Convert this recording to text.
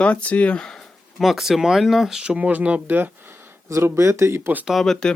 Максимальна, що можна буде зробити і поставити.